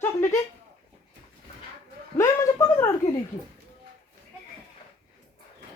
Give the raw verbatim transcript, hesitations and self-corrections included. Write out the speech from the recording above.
Chocolate आहे लय म्हणजे पगत राड केली की.